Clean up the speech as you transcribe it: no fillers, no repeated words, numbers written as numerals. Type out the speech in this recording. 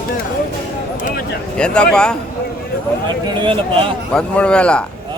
ఎంతప్పా? 13,000.